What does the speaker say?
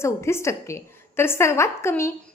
34% तर सर्वात कमी.